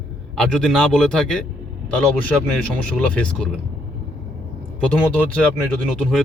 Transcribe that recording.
আর যদি না বলে থাকে তাহলে অবশ্যই আপনি এই সমস্যাগুলো ফেস করবেন। প্রথমত হচ্ছে আপনি যদি নতুন হয়ে